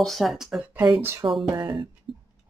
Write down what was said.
Set of paints from